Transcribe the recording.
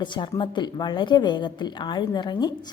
ചർമ്മത്തിൽ വളരെ വേഗത്തിൽ ആഴ്ന്നിറങ്ങി.